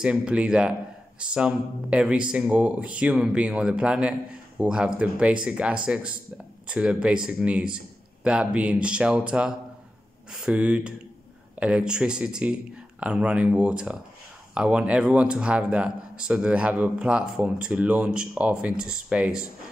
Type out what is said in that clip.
Simply that every single human being on the planet will have the basic access to their basic needs, that being shelter, food, electricity, and running water. I want everyone to have that so that they have a platform to launch off into space.